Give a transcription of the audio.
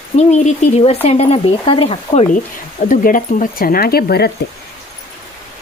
ನೀವು ಈ ರೀತಿ ರಿವರ್ ಸ್ಯಾಂಡನ್ನು ಬೇಕಾದರೆ ಹಾಕ್ಕೊಳ್ಳಿ, ಅದು ಗಿಡ ತುಂಬ ಚೆನ್ನಾಗೇ ಬರುತ್ತೆ.